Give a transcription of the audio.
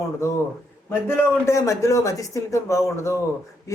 బాగుండదు. మధ్యలో ఉంటే మధ్యలో మతిస్థిమితం బాగుండదు.